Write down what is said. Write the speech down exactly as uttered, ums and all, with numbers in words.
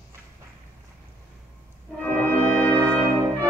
(no speech)